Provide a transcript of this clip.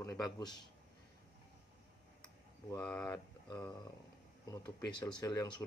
Ini bagus buat menutupi sel-sel yang sudah.